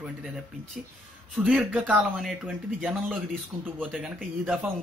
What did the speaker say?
తప్పించి సుదీర్ఘకాలం అనేటువంటిది జనంలోకి తీసుకుంటూ పోతే కనుక ఈ దఫా.